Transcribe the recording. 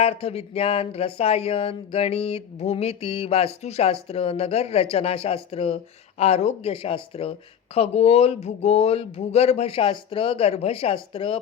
पदार्थविज्ञान, रसायन, गणित, भूमिती, वास्तुशास्त्र, नगररचनाशास्त्र, आरोग्यशास्त्र, खगोल, भूगोल, भूगर्भशास्त्र, गर्भशास्त्र.